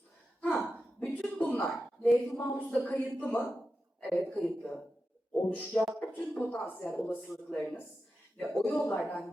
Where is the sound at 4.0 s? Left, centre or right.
Centre.